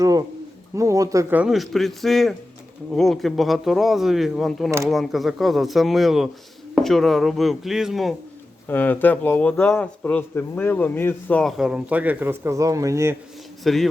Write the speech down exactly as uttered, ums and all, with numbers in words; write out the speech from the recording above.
Ну, отака. Ну і шприци, голки багаторазові. В Антона Голенка заказав. Це мило. Вчора робив клізму. Е, Тепла вода з простим милом і з сахаром, так як розказав мені Сергій.